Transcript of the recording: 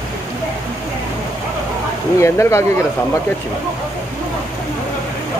이 옛날 가격이라서 안 바뀌었지.